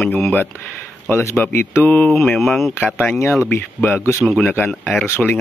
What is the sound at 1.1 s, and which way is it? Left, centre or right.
Speech, left.